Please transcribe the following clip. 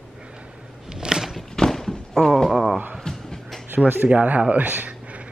Oh. She must have got out.